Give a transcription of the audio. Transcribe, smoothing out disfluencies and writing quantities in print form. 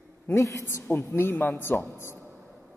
Nichts und niemand sonst.